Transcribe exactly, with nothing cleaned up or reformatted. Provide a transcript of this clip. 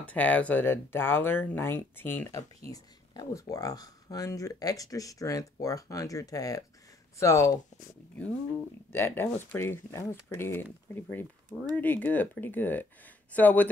Tabs at a dollar nineteen a piece. That was for a hundred extra strength for a hundred tabs. So you that that was pretty that was pretty pretty pretty pretty good, pretty good. So with